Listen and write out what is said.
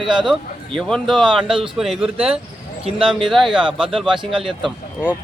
కాదు, ఎవందో అండ చూసుకొని ఎగురితే కింద మీద ఇక బద్దలు బాషింగాలు చేస్తాం.